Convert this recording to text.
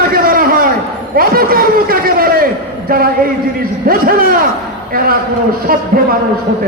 কাকে বলা হয়, অপকর্ম কাকে বলে, যারা এই জিনিস বোঝে না এরা কোনো সভ্য মানুষ হতে।